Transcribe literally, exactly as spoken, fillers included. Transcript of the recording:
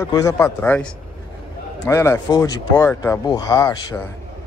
Coisa pra trás. Olha lá, forro de porta, borracha.